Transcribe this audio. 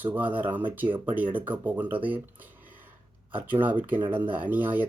சுகாதார அமைச்சு எப்படி எடுக்கப் போகின்றது? அர்ச்சுனாவிற்கு நடந்த அநியாய.